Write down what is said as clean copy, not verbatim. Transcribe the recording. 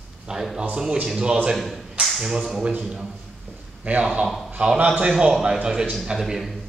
来，老师目前做到这里，有没有什么问题呢？没有哈。好，那最后来，同学请看这边。